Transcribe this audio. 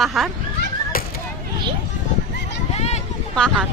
পাহাড় পাহাড়।